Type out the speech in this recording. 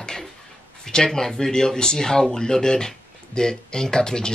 If you check my video, you see how we loaded the ink cartridges.